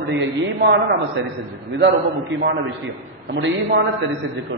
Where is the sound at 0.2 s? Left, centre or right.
Right.